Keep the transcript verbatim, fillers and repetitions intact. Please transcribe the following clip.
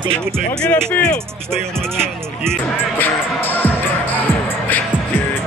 Go put that Go get upfield. Stay on my channel, yeah. Yeah.